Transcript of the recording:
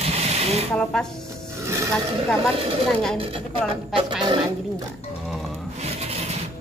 Kalau pas lagi di kamar Kiki nanyain, tapi kalau lagi pas main-main gini enggak. Oh.